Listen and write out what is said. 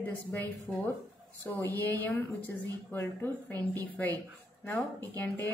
This by 4. So AM, which is equal to 25. Now we can take.